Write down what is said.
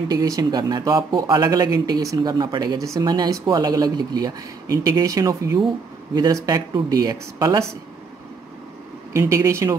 Integration करना है तो आपको अलग अलग इंटीग्रेशन करना पड़ेगा। जैसे मैंने इसको अलग अलग लिख लिया, integration of u with respect to dx plus integration of